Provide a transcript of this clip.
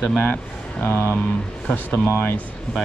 The map customized by